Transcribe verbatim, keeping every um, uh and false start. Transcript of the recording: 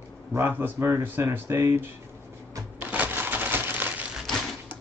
Roethlisberger center stage.